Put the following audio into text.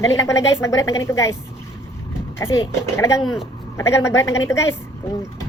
Dali lang pala guys, magbalat ng ganito guys. Kasi talagang matagal magbalat ng ganito guys. Kung